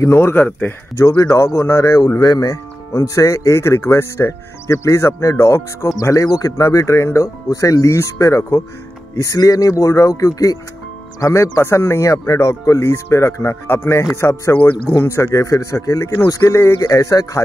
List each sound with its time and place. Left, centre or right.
0.0 s speech: left
0.9 s speech: left
1.3 s speech: left
2.3 s speech: left
2.9 s speech: left
5.9 s speech: left
9.1 s speech: left
14.5 s speech: left
15.0 s speech: left
16.8 s speech: left